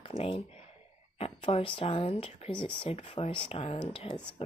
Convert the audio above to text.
Mane at Forest Island, because it said Forest Island has a